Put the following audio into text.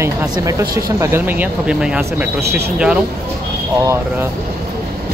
यहाँ से metro station बगल में ही है, तो अभी मैं यहाँ से मेट्रो स्टेशन जा रहा हूँ और।